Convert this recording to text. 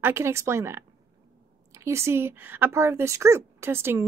I can explain that. You see, I'm part of this group testing